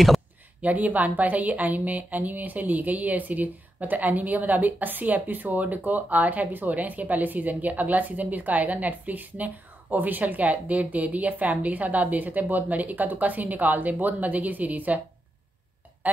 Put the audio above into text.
यार ये one price है, ये एनीमे से ली गई है सीरीज, मतलब एनीमे के मुताबिक 80 एपिसोड को 8 एपिसोड हैं इसके पहले सीज़न के। अगला सीज़न भी इसका आएगा। नेटफ्लिक्स ने ऑफिशियल क्या डेट दे दी है। फैमिली के साथ आप देख सकते हैं, बहुत मजे, इक्का दुक्का सीन निकाल दे, बहुत मज़े की सीरीज़ है।